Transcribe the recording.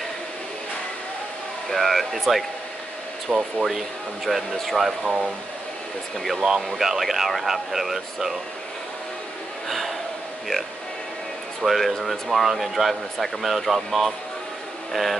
God, it's like 12:40. I'm dreading this drive home. It's gonna be a long one. We got like an hour and a half ahead of us, so yeah, that's what it is. And then tomorrow I'm gonna drive him to Sacramento, drop him off, and